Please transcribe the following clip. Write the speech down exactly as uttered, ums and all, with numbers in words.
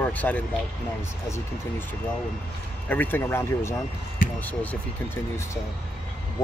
We're excited about, you know, as, as he continues to grow, and everything around here is earned, you know, so as if he continues to